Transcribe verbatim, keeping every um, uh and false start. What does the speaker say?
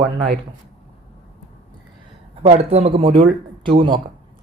One ആയിരുന്നു. അപ്പോൾ അടുത്ത് നമുക്ക് മൊഡ്യൂൾ ടു നോക്കാം.